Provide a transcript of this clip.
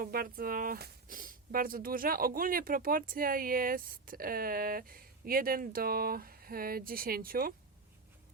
Bardzo, bardzo duże. Ogólnie proporcja jest 1 do 10.